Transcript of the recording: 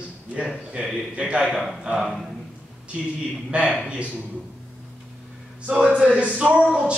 Yes. โอเคใกล้ๆกับที่ที่แม่ของพระเยซูอยู่ So it's a historical